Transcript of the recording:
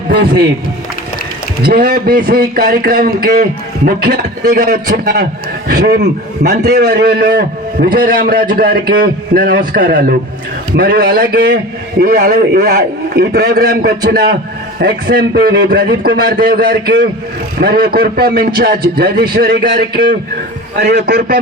BC జేఓబీసీ కార్యక్రమంకి ముఖ్య అతిథిగా వచ్చిన శ్రీ మంత్రివర్యులు విజయరామరాజు గారికి నా నమస్కారాలు. మరియు అలాగే ఈ ప్రోగ్రాంకి వచ్చిన ఎక్స్ఎంపీ ప్రదీప్ కుమార్ దేవ్ గారికి, మరియు కురుపాం ఇన్ఛార్జ్ జగదీశ్వరి గారికి, మరియు కురుపాం.